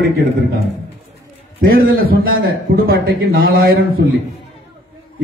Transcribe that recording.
எடுத்திருக்காங்க. தேர்தலில் சொன்னாங்க குடும்ப அட்டைக்கு 4000 சொல்லி.